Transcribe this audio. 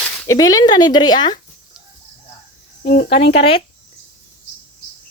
Ibilin ra ni diri ah. Kaning karet.